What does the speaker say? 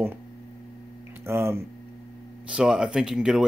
So I think you can get away.